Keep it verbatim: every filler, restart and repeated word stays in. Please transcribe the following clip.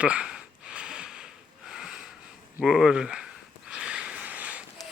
Боже.